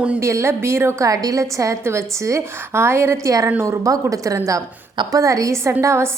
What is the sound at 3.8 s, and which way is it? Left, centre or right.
A woman's voice, right.